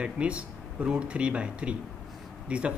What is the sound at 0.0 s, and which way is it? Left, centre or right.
Speech, centre.